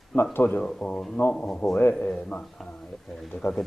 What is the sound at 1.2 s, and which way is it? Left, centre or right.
Speech, left.